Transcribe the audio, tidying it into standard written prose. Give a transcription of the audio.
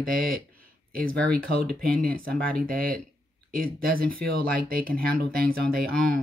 That is very codependent, somebody that it doesn't feel like they can handle things on their own.